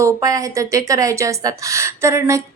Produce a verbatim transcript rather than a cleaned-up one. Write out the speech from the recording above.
उपाय आहेत तर ते करायचे असतात. तर नक्की.